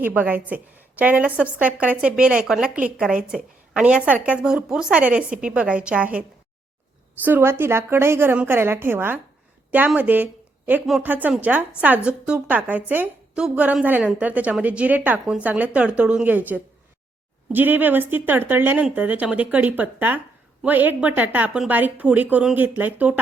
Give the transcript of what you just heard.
बघायचे. चॅनलला सबस्क्राईब करायचे, बेल आयकॉनला क्लिक करायचे आणि यासारख्याच भरपूर साऱ्या रेसिपी बघायच्या आहेत. सुरुवातीला कढई गरम करायला ठेवा. त्यामध्ये एक मोठा चमचा साजूक तूप टाकायचे. तूप गरम झाल्यानंतर त्याच्यामध्ये जिरे टाकून चांगले तडतडून घ्यायचे. जिरे व्यवस्थित तडतडल्यानंतर त्याच्यामध्ये कढीपत्ता व एक बटाटा आपण बारीक फोडी करून घेतलाय तो.